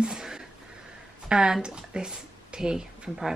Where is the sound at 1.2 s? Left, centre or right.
Right.